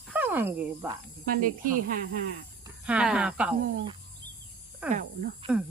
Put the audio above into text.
ข้างอยู่บ้าน มันเลขที่55 559 หมู่9เนาะ อืม